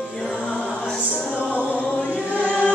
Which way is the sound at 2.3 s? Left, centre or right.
Right.